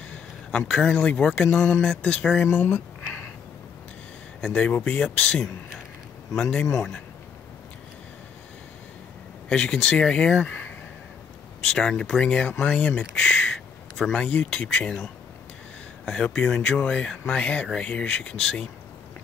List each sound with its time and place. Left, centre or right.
0.1 s speech: centre
2.5 s a sound: left
4.4 s speech: centre
9.5 s speech: centre
11.9 s speech: centre
16.1 s speech: centre